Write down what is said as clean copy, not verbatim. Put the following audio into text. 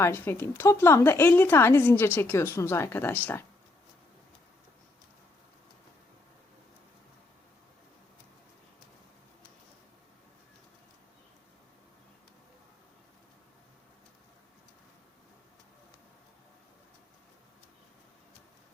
Tarif edeyim. Toplamda 50 tane zincir çekiyorsunuz arkadaşlar.